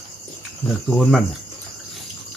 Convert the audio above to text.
เลือกตัวมัน